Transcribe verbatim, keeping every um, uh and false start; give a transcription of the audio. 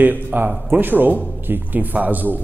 A Crunchyroll, que quem faz o,